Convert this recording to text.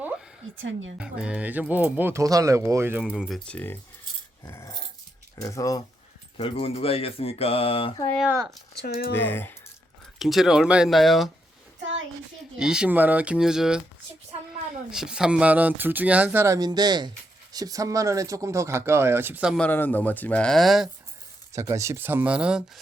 2000년. 네, 이제 뭐 더 살려고 이 정도면 됐지. 예, 그래서 결국은 누가 이겼습니까? 저요. 저요. 네. 김채령 얼마 했나요? 저 20이요. 20만 원, 김유준 13만 원. 13만 원. 둘 중에 한 사람인데 13만 원에 조금 더 가까워요. 13만 원은 넘었지만 잠깐 13만 원.